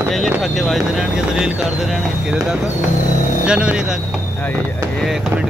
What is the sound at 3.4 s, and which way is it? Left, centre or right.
Speech, centre.